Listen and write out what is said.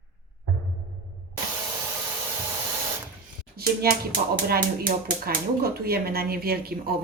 Ziemniaki po obraniu i opłukaniu gotujemy na niewielkim ogniu.